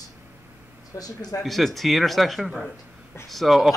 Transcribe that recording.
Especially because that You said T intersection? Right. So,